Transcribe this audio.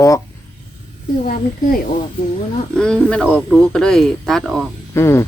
อก คือว่ามันเคยออกดูเนาะ มันออกดูก็เลยตัดออก อืม